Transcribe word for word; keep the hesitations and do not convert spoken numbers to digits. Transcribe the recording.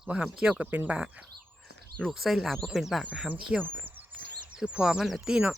บ่หำเขี้ยวก็เป็นบา ลูกไส้หลาบ่เป็นบาก็หำเขี้ยว คือพอมันละตี้เนาะ